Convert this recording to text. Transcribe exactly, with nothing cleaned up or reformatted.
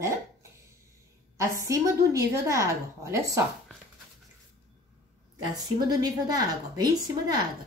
Né? Acima do nível da água, olha só. Acima do nível da água, bem em cima da água.